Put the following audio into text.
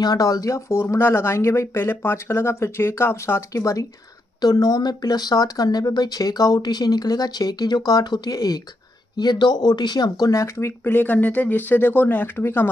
यहाँ डाल दिया। फॉर्मूला लगाएंगे भाई, पहले 5 का लगा, फिर 6 का, अब 7 की बारी। तो 9 में प्लस 7 करने पे भाई 6 का OTC निकलेगा, 6 की जो काट होती है 1। ये दो OTC हमको next week play करने थे, जिससे देखो नेक्स्ट वीक।